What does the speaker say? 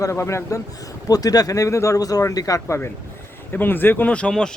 পাবেন একদম। প্রতিটা ফ্যানে কিন্তু 10 বছর ওয়ারেন্টি কার্ড পাবেন এবং যে কোনো সমস্যা।